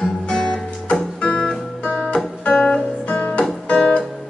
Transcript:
(no speech)